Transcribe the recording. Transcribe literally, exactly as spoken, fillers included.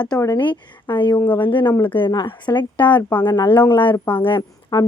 பார்த்த உடனே இவங்க வந்து நம்மளுக்கு ந செலக்டாக இருப்பாங்க, நல்லவங்களாக இருப்பாங்க.